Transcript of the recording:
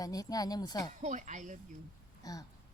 เฮ็ดงานยามมื้อเช้า โอ้ย I love you. อ่า